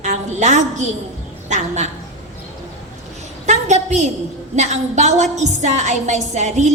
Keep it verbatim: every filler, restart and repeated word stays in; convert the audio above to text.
Ang laging tama. Tanggapin na ang bawat isa ay may sarili.